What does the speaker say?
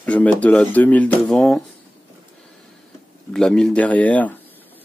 Je vais mettre de la 2000 devant, de la 1000 derrière.